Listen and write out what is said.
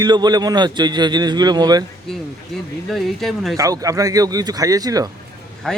দিল বলে মনে হচ্ছে ওই যে জিনিসগুলো, মোবাইল? কে কে দিল এইটাই মনে হয়। আপনাকে কেউ কিছু খাইয়েছিল?